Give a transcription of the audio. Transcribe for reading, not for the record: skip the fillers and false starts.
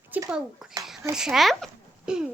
Типа лук. А ще.